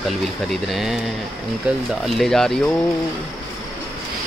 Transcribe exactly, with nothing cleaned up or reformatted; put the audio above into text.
Uncle भी खरीद रहे हैं। अंकल दाल ले जा रही हो।